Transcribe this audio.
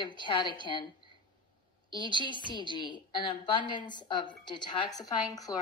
Catechin, EGCG, an abundance of detoxifying